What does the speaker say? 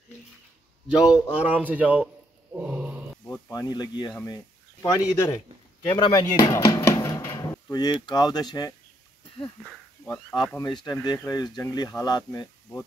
जाओ आराम से जाओ। बहुत पानी लगी है हमें। पानी इधर है, कैमरामैन ये दिखाओ। तो ये कावदश है और आप हमें इस टाइम देख रहे हैं इस जंगली हालात में बहुत।